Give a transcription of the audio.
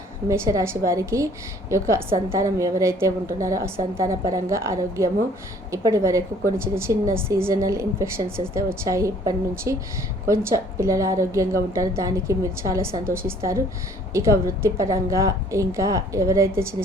మేషరాశి వారికి యొక్క సంతానం ఎవరైతే ఉంటున్నారో ఆ సంతాన పరంగా ఆరోగ్యము ఇప్పటి వరకు కొన్ని చిన్న చిన్న సీజనల్ ఇన్ఫెక్షన్స్ అయితే వచ్చాయి. ఇప్పటి నుంచి కొంచెం పిల్లలు ఆరోగ్యంగా ఉంటారు. దానికి మీరు చాలా సంతోషిస్తారు. ఇక వృత్తిపరంగా ఇంకా ఎవరైతే చిన్న